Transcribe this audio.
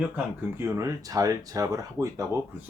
강력한 금기운을 잘 제압을 하고 있다고 볼 수.